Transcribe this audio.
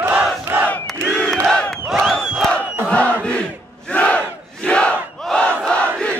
Başkan! Güler Başkan! Azadî! Jin, jiyan, azadî!